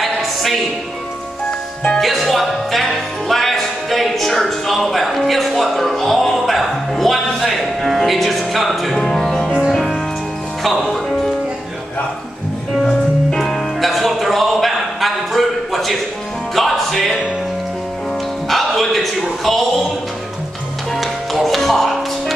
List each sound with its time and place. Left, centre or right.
0.0 s music: centre
1.9 s music: centre
10.6 s speech: centre
10.9 s music: centre
12.8 s music: centre
13.4 s music: centre
18.5 s a sound: centre
20.9 s music: centre